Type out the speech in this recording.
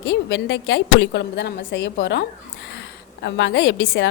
வெண்டைக்காய் புளிக்குழம்பு தான் நம்ம செய்ய போகிறோம். வாங்க எப்படி செய்யலாம்.